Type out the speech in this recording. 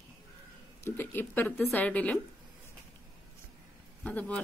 ഇപ്പുറത്തെ സൈഡിലും അതുപോലെ.